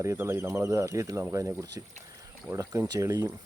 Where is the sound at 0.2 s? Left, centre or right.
Right.